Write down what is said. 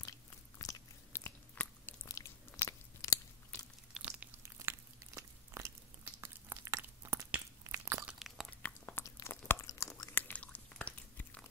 (no speech)